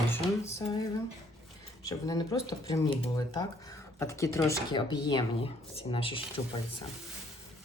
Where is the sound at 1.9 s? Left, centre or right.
Centre.